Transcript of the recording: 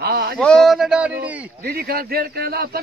او ننڍا D D. D D Khan دير ڪيل آ.